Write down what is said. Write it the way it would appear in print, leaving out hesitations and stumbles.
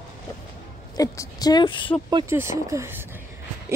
It's just.